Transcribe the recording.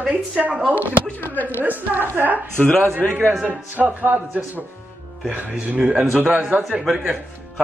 Weet Serran ook, dan moesten we met rust laten. Zodra ze week krijgt, zegt schat, gaat het? Zegt ze van, wegwezen nu. En zodra ze dat zegt, ben ik echt...